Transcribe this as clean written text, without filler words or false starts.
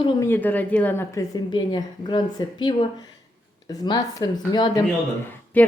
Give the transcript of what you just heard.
Mnie doradziła na przeziębienie gorące piwo z masłem, z miodem. Miodem.